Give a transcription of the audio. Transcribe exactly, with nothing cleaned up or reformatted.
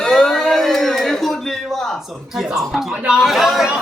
เฮ้ยพูดดีว่ะ สมเกียรติสมเกียรติ ยอม